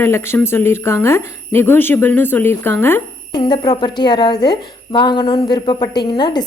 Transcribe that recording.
லட்சம் சொல்லியிருக்காங்க. நெகோஷியபிள்னு சொல்லியிருக்காங்க. இந்த ப்ராப்பர்ட்டி யாராவது வாங்கணும்னு விருப்பப்பட்டீங்கன்னா.